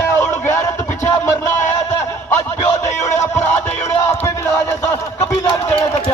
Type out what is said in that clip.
ہن غیرت پچھے مرنا ہے تے اج پیو دئی اڑیا، بھرا دئی اڑیا، آپے بھی لگا جاساں، قبیلہ بھی دینے تے۔